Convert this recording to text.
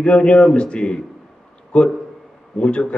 Ketiganya mesti kod mewujudkan.